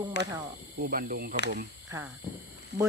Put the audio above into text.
งบ่เฒ่า ภูบ้านดุงครับผม ค่ะ